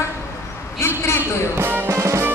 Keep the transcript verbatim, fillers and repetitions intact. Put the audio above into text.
Відкритою.